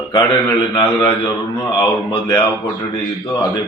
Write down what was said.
ಕಾಡೇನಹಳ್ಳಿ ನಾಗರಾಜ್ ಅವರನ್ನು ಅವ್ರ ಮೊದಲು ಯಾವ ಕೊಠಡಿ ಇತ್ತು ಅದೇ.